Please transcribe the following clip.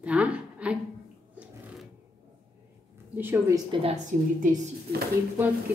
Tá? Aqui. Deixa eu ver esse pedacinho de tecido aqui, quanto que